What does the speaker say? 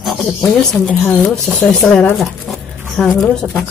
Ya, pokoknya sampai halus sesuai selera lah. Halus.